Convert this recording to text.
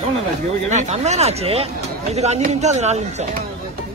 எவ்வளோ நேரம் ஆச்சு? செம்மையான ஆச்சு. இதுக்கு 5 நிமிஷம், அது 4 நிமிஷம்.